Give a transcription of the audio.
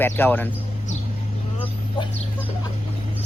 89 นั่น